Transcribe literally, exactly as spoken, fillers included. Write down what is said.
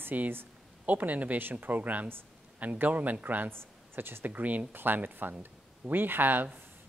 Cs, open innovation programs, and government grants such as the Green Climate Fund. We have